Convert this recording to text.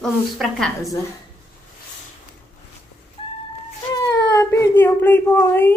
Vamos pra casa. Ah, perdeu o Playboy.